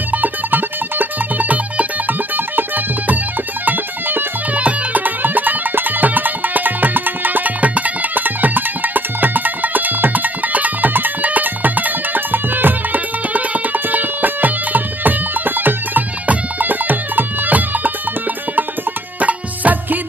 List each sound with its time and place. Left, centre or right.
0.1 s music: right
19.1 s music: right